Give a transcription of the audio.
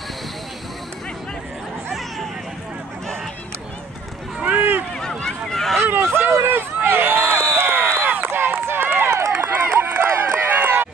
There it is! There it is!